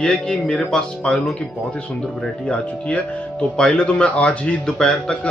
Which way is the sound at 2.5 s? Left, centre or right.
Left.